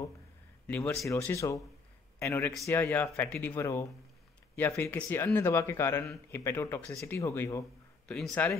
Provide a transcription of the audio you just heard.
liver cirrhosis हो, anorexia या fatty liver हो, या फिर किसी अन्य दवा के कारण हिपेटोटॉक्सिसिटी हो गई हो, तो इन सारे